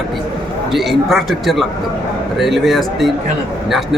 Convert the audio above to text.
जे इन्फ्रास्ट्रक्चर लागतं, रेल्वे असतील, नॅशनल.